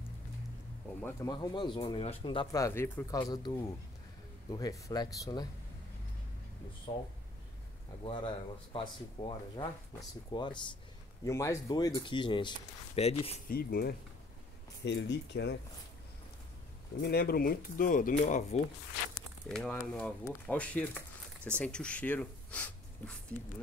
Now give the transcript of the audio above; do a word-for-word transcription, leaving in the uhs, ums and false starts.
Romã, tem uma romãzona, eu acho que não dá pra ver por causa do, do reflexo, né? Do sol. Agora, umas quase cinco horas já, umas cinco horas. E o mais doido aqui, gente, pé de figo, né? Relíquia, né? Eu me lembro muito do, do meu avô. Tem lá meu avô. Olha o cheiro. Você sente o cheiro do figo, né?